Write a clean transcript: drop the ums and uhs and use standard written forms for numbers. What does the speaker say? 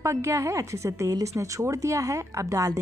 पक गया है, अच्छे से तेल इसने छोड़ दिया है। अब डाल दें।